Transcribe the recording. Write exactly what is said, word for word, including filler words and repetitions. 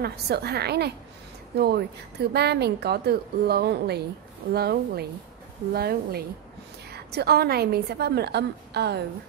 Nào, sợ hãi này. Rồi, thứ ba mình có từ lonely, lonely, lonely. Chữ O này mình sẽ phát âm là âm O.